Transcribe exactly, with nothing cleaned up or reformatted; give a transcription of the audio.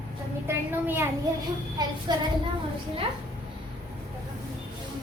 तर मित्रांनो, मी आली आहे हेल्प करायला मावशीला.